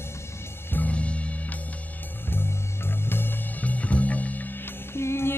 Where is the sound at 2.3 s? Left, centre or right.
Left.